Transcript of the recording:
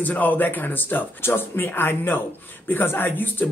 And all that kind of stuff. Trust me, I know, because I used to